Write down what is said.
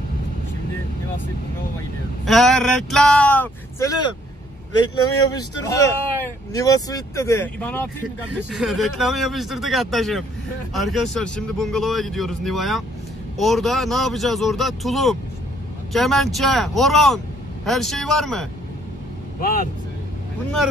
Şimdi Niva Suite Bungalov'a gidiyoruz. He, reklam. Selim. Reklamı yapıştırdı. Vay. Niva Suite dedi. Bana atayım mı kardeşim? Reklamı yapıştırdı kardeşim. Arkadaşlar şimdi bungalova gidiyoruz Niva'ya. Orada ne yapacağız orada? Tulum, kemençe, horon. Her şey var mı? Var. Bunlar.